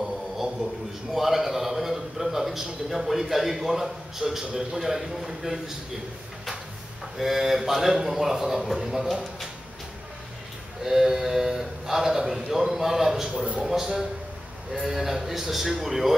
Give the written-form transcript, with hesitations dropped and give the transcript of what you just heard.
Όγκο τουρισμού, άρα καταλαβαίνετε ότι πρέπει να δείξουμε και μια πολύ καλή εικόνα στο εξωτερικό για να γίνουμε και πιο ελκυστικοί. Παλεύουμε με όλα αυτά τα προβλήματα. Άλλα τα βελτιώνουμε, άλλα δυσκολευόμαστε. Να είστε σίγουροι.